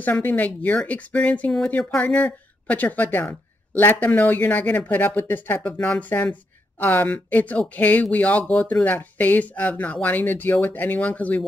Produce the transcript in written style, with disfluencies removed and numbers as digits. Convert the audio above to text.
Something that you're experiencing with your partner, put your foot down. Let them know you're not going to put up with this type of nonsense. It's okay. We all go through that phase of not wanting to deal with anyone because we